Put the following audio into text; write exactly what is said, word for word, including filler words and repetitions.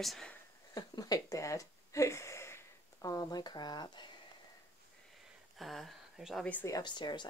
There's my bed. All my crap. Uh, there's obviously upstairs.